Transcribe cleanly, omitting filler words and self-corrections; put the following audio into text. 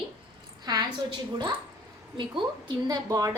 Hands వచ్చి కూడా మీకు కింద బార్డర్.